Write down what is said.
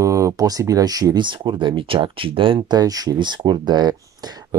posibile și riscuri de mici accidente și riscuri de